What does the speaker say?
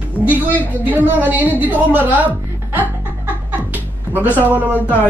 Hindi ko naman kaninin. Dito ko marap. Mag-asawa naman tayo.